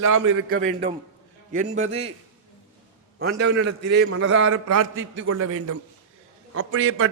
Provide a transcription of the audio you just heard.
இல்லாமல் இருக்க வேண்டும் என்பது ஆண்டவனிடத்திலே மனதார பிரார்த்தித்துக் கொள்ள வேண்டும். அப்படியே.